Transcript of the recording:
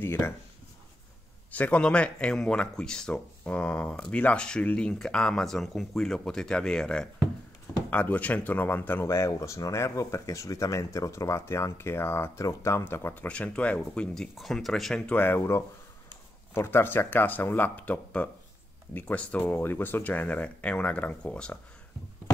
Dire, secondo me è un buon acquisto. Vi lascio il link Amazon con cui lo potete avere a 299 euro se non erro, perché solitamente lo trovate anche a 380-400 euro, quindi con 300 euro portarsi a casa un laptop di questo genere è una gran cosa.